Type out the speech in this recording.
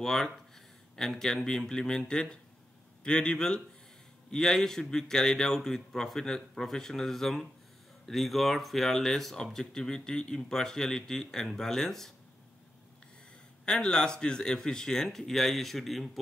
Work and can be implemented. Credible. EIA should be carried out with professionalism, rigor, fairness, objectivity, impartiality, and balance. And last is efficient. EIA should